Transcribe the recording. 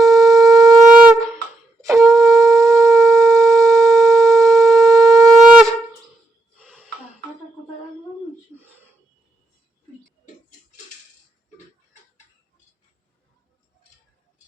টাকাটা কোথায় রাখলাম?